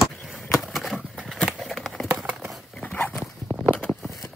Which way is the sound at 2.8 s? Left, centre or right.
Left.